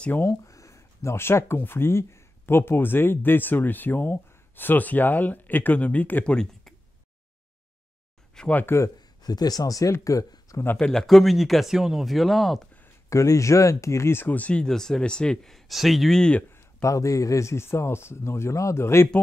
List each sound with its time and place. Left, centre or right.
0.2 s speech: left; by 6.3 s centre
6.3 s speech: centre
8.4 s speech: centre
8.6 s speech: left
9.2 s speech: left
10.8 s speech: centre
13.1 s speech: left; by 16.4 s centre
16.5 s speech: left